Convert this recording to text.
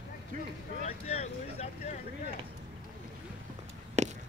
Two. Right there, Luis, out there on the grass.